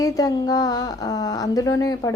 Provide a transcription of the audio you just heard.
విపరీతంగా అందులోనే.